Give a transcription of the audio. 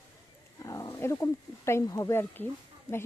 এরকম টাইম হবে আর কি।